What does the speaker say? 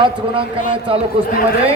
5 गुणांकन आहे चालू कुस्तीमध्ये.